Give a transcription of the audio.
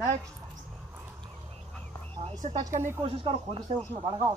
Next. हाँ, इसे touch करने की कोशिश करो, खुद से उसमें भड़काओ।